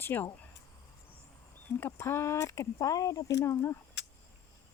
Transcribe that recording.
เชียว มันก็พาดกันไปเนาะพี่น้องเนาะ